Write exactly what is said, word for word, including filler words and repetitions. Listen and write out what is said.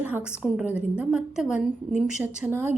ಹಾಕ್ಸ್ಕೊಂಡಿರೋದ್ರಿಂದ ಮತ್ತೆ ಒಂದು ನಿಮಿಷ ಚೆನ್ನಾಗಿ.